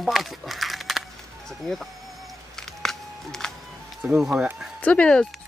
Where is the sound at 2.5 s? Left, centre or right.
Centre.